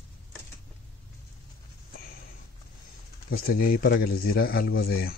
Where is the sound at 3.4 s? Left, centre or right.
Left.